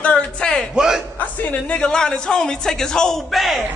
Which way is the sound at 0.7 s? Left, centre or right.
Centre.